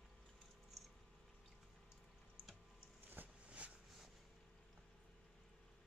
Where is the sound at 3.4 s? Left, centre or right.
Right.